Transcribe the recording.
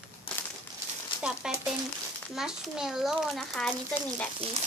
ต่อไปเป็นมัชเมลโล่นะคะอันนี้จะมีแบบนี้